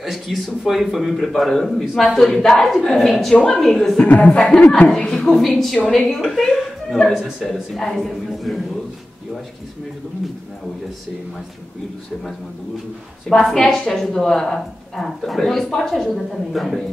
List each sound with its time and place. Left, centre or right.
0.0 s a woman's voice: centre
4.0 s speech: left
4.9 s a woman's voice: centre
6.0 s speech: centre
13.3 s a woman's voice: centre